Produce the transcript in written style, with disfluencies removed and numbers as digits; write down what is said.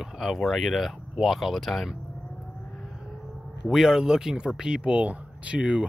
of where I get to walk all the time. We are looking for people to